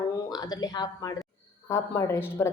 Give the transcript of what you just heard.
ಅದರಲ್ಲಿ ಹಾಫ್ ಮಾಡಿದ್ರೆ ಎಷ್ಟು ಬರುತ್ತೆ?